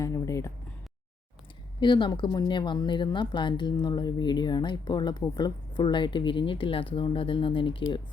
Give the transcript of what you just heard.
ഞാനിവിടെ ഇടാം. ഇത് നമുക്ക് മുന്നേ വന്നിരുന്ന പ്ലാന്റിൽ നിന്നുള്ളൊരു വീഡിയോ ആണ്. ഇപ്പോൾ ഉള്ള പൂക്കൾ ഫുള്ളായിട്ട് വിരിഞ്ഞിട്ടില്ലാത്തതുകൊണ്ട് അതിൽ നിന്ന് എനിക്ക്